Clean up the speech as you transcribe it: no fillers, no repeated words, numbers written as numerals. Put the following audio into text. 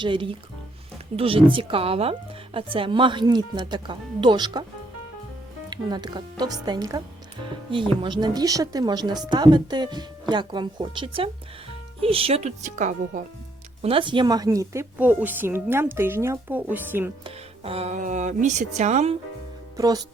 Рік. Дуже цікава. А це магнітна така дошка. Вона така товстенька. Її можна вішати, можна ставити, як вам хочеться. І що тут цікавого? У нас є магніти по усім дням тижня, по усім місяцям. Просто.